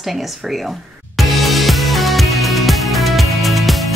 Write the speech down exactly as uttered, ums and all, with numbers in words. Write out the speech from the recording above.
Is for you.